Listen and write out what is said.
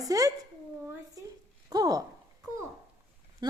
Осінь. Кого? Ко.